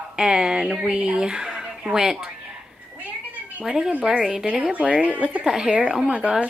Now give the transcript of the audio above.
And we went, why did it get blurry? Did it get blurry? Look at that hair. Oh my gosh.